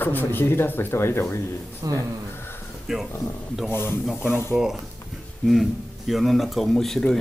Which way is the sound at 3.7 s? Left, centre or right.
Left.